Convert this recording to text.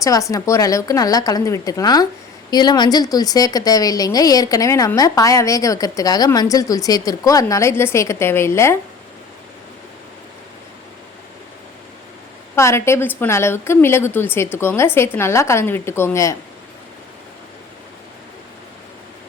பச்சை வாசனை போகிற அளவுக்கு நல்லா கலந்து விட்டுக்கலாம். இதில் மஞ்சள் தூள் சேர்க்க தேவையில்லைங்க. ஏற்கனவே நம்ம பாயா வேக வைக்கிறதுக்காக மஞ்சள் தூள் சேர்த்துருக்கோம், அதனால இதில் சேர்க்க தேவையில்லை. இப்போ அரை டேபிள் ஸ்பூன் அளவுக்கு மிளகு தூள் சேர்த்துக்கோங்க. சேர்த்து நல்லா கலந்து விட்டுக்கோங்க.